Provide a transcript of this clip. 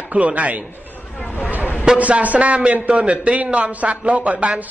ខ្លួនឯង។ ពុទ្ធសាសនាមានតួនាទីនាំសត្វលោកឲ្យបាន